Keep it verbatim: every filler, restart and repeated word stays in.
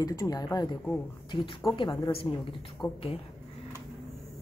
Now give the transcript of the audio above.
얘도 좀 얇아야 되고 되게 두껍게 만들었으면 여기도 두껍게.